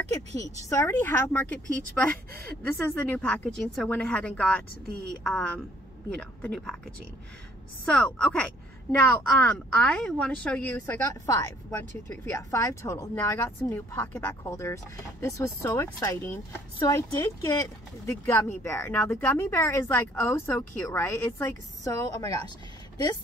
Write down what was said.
Market Peach. So I already have Market Peach, but this is the new packaging. So I went ahead and got the, you know, the new packaging. So, okay. Now, I want to show you, so I got five, 1, 2, 3, yeah, five total. Now I got some new PocketBac holders. This was so exciting. So I did get the gummy bear. Now the gummy bear is like, oh, so cute, right? It's like so, oh my gosh. This